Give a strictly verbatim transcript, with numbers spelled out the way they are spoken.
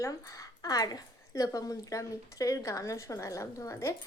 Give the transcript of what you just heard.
আর লোপামুদ্রা মিত্রের গানও শোনালাম তোমাদের।